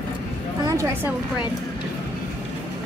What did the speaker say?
I'm gonna try some with bread.